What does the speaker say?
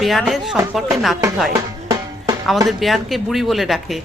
বেয়ানের সম্পর্কে নাতি হয়। আমাদের বেয়ানকে বুড়ি বলে ডাকে।